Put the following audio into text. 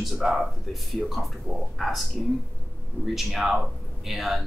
About that they feel comfortable asking, reaching out, and